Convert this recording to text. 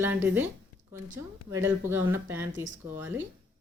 ఇలాంటిదే కొంచెం వెడల్పుగా ఉన్న ప్యాన్ తీసుకోవాలి.